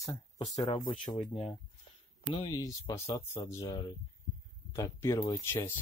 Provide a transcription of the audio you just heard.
После рабочего дня. Ну и спасаться от жары. Так, первая часть.